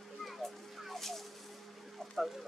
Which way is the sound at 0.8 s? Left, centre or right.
Centre.